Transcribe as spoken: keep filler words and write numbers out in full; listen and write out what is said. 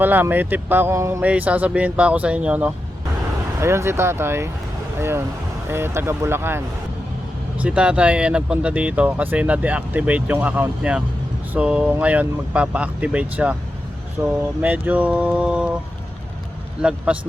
Wala, may tip pa akong, may sasabihin pa ako sa inyo, no. Ayun si tatay, ayun, eh taga Bulacan. Si tatay eh nagpunta dito kasi na-deactivate yung account niya. So ngayon magpapa-activate siya. So medyo lagpas.